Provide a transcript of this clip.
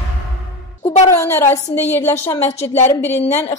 Quba rayon ərazisində yerləşən məscidlərin birindən.